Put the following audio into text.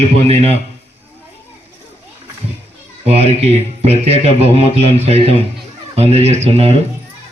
పొందిన వారికి ప్రత్యేక బహుమతులను సైతం అందజేస్తున్నారు.